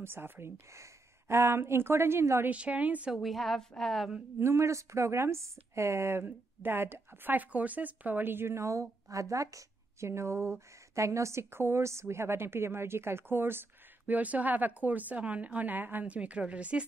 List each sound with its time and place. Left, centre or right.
0.0 s speech: right
2.5 s a woman's voice: right
3.2 s a woman's voice: centre
4.4 s speech: right
6.2 s a woman's voice: right